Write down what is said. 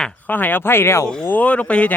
เขาให้อภัยแล้ว โอ้ย ลงไปเฮ็ดหยัง